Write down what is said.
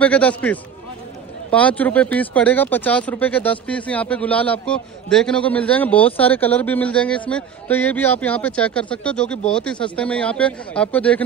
के 10 पीस, 5 रुपए पीस पड़ेगा। 50 रुपए के 10 पीस यहाँ पे गुलाल आपको देखने को मिल जाएंगे। बहुत सारे कलर भी मिल जाएंगे इसमें, तो ये भी आप यहाँ पे चेक कर सकते हो, जो कि बहुत ही सस्ते में यहाँ पे आपको देखने।